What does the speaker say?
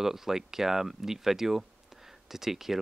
Product like NeatVideo to take care